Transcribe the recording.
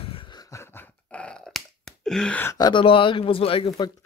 Hat er noch Haribos mit eingepackt.